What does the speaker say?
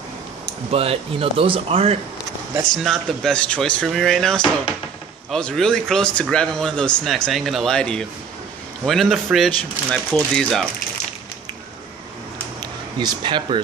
But, you know, those aren't, that's not the best choice for me right now. So I was really close to grabbing one of those snacks. I ain't gonna lie to you. Went in the fridge and I pulled these out. These peppers.